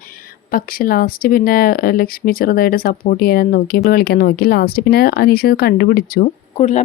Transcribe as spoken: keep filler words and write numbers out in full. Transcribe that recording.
പക്ഷെ ലാസ്റ്റ് പിന്നെ ലക്ഷ്മി ചെറുതായിട്ട് സപ്പോർട്ട് ചെയ്യാൻ നോക്കി, കളിക്കാൻ നോക്കി. ലാസ്റ്റ് പിന്നെ അനീഷ് അത് കണ്ടുപിടിച്ചു. കൂടുതൽ.